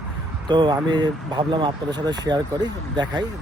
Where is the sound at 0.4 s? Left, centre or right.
Centre.